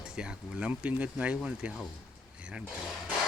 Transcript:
આ લંપિંગ જ આવ્યો ને ત્યાં આવું હેરાન કરે.